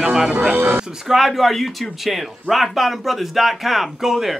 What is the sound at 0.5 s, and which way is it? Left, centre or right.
Speech, right.